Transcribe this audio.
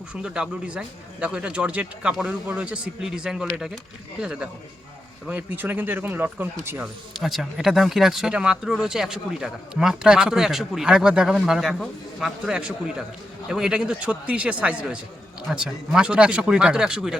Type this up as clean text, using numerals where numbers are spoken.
খুব সুন্দর W design. দেখো, এটা জর্জেট কাপড়ের উপর রয়েছে, সিপলি ডিজাইন বলে এটাকে, ঠিক আছে? দেখো, এবং এর পিছনে কিন্তু এরকম লটকন কুচি হবে। আচ্ছা, এটার দাম কি রাখছো? এটা মাত্র রয়েছে 120 টাকা। মাত্র 120 টাকা। 120। আরেকবার দেখাবেন ভালো করে। দেখো, মাত্র 120 টাকা। এবং এটা কিন্তু 36-এর সাইজ রয়েছে। আচ্ছা, মাত্র 120 টাকা। মাত্র 120 টাকা।